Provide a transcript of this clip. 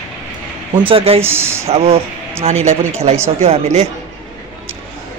हुन्छ गाइस, अब नानीलाई पनि खेलाइसक्यो हामीले।